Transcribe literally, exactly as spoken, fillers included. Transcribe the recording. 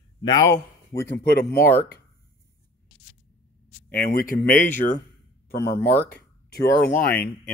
Now we can put a mark and we can measure from our mark to our line.